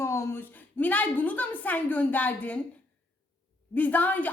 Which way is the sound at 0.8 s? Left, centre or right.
Left.